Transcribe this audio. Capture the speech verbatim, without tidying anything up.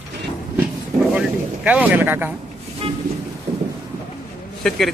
Super quality. काय भाव गेला काका हा? शेतकरी.